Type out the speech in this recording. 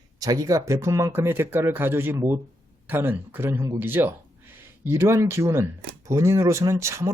자기가 베푼 만큼의 대가를 가져오지 못하는 그런 형국이죠. 이러한 기운은 본인으로서는 참으로